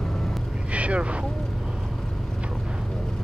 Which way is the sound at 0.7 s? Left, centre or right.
Right.